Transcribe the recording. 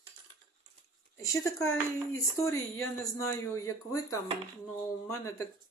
Ще така історія, я не знаю, як ви там, але у мене так.